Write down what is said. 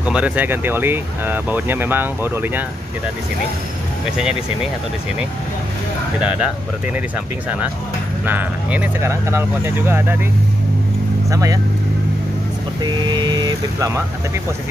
Kemarin saya ganti oli, bautnya memang baut olinya tidak di sini. Biasanya di sini atau di sini. Tidak ada, berarti ini di samping sana. Nah, ini sekarang knalpotnya juga ada di sama ya, seperti Beat lama, tapi posisi.